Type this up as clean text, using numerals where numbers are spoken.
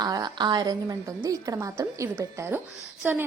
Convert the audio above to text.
ఆ అరేంజ్మెంట్ ఉంది. ఇక్కడ మాత్రం ఇవి పెట్టారు. సో నేను